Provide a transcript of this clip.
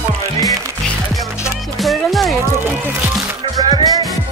She put it in there or you took it?